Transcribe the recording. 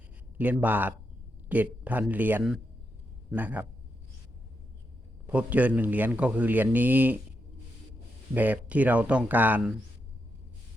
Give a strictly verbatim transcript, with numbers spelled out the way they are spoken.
เหรียญบาท เจ็ดพัน เหรียญ นะครับ พบเจอหนึ่งเหรียญก็คือเหรียญนี้ แบบที่เราต้องการ